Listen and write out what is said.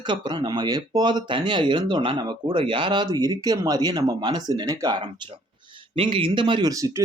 அதுக்கப்புறம் நம்ம எப்போது தனியா இருந்தோம்னா நம்ம கூட யாராவது இருக்க மாதிரியே நம்ம மனசு நினைக்க ஆரம்பிச்சிடும். நீங்க இந்த மாதிரி ஒரு.